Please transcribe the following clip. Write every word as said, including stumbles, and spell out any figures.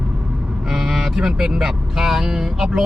อ่าที่มันเป็นแบบทางออฟโร